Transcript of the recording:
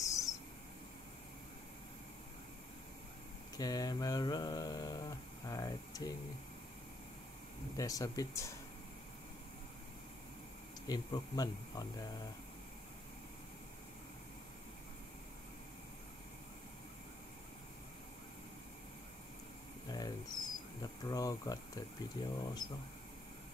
Camera, I think there's a bit improvement on the and the Pro got the video also.